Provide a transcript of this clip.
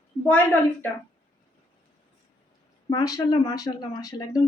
Boiled অলিভটা মাশাআল্লাহ মাশাআল্লাহ মাশাআল্লাহ, একদম।